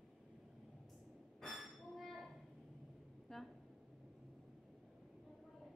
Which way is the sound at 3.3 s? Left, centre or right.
Centre.